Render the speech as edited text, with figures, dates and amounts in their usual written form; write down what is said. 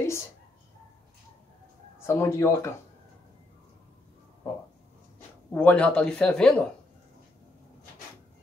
Essa mandioca, ó, o óleo já tá ali fervendo, ó.